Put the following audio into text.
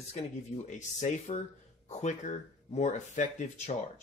It's going to give you a safer, quicker, more effective charge.